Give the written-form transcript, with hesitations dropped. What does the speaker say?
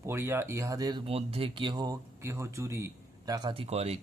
পড়িয়া ইহাদের মধ্যে কেহ কেহ চুরি ডাকাতি করে।